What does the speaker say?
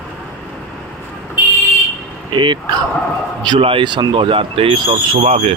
1 जुलाई सन 2023 और सुबह के।